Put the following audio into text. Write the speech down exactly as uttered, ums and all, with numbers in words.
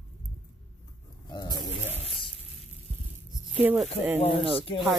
Uh, we have skillets and then those skillets.